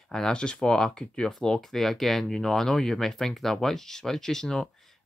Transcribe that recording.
And I just thought I could do a vlog there again. You know, I know you may think that why is Jason not